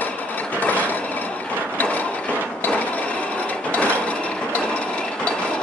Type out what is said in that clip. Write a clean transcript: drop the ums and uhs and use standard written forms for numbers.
(no speech)